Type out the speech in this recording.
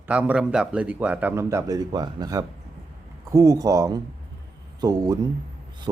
ตามลำดับเลยดีกว่า ตามลำดับเลยดีกว่านะครับ คู่ของ 0